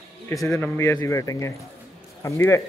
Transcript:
किसी दिन हम भी ऐसे ही बैठेंगे, हम भी।